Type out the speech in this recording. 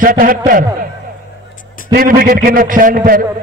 77, 3 wicket के नुकसान पर।